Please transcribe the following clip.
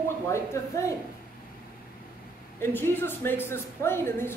Would like to think. And Jesus makes this plain in these